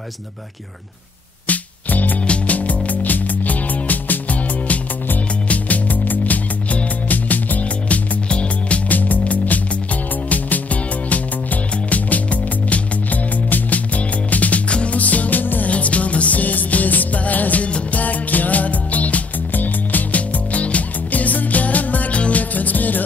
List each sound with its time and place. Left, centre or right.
1.5 s music: left
2.2 s music: left
8.3 s music: left
8.8 s music: left
15.7 s music: left